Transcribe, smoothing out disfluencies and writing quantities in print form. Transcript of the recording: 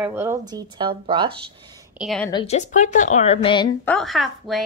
Our little detail brush, and we just put the arm in about halfway.